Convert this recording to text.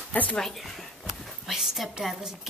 That's right. My stepdad was a